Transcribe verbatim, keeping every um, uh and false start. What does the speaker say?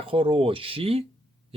Хороші.